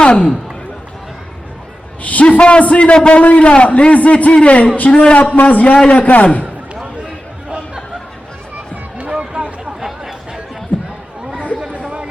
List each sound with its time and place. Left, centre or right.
0.0 s speech: left
2.0 s a man's voice: left
5.1 s a man's voice: left
5.7 s a man's voice: left
6.1 s a man's voice: left
8.7 s music: right
9.8 s chatter: centre
11.5 s chatter: right